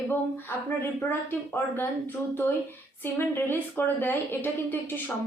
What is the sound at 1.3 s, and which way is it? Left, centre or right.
Speech, left.